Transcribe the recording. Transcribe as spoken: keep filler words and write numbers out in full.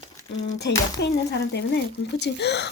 음, 제 옆에 있는 사람 때문에 공포증.